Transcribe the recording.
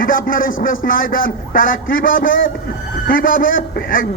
যদি আপনার স্পেস নাই দেন, তারা কিভাবে কিভাবে?